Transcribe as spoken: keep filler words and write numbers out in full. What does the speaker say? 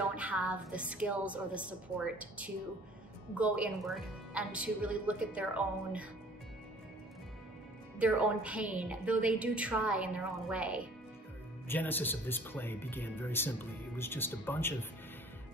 Don't have the skills or the support to go inward and to really look at their own their own pain, though they do try in their own way. Genesis of this play began very simply. It was just a bunch of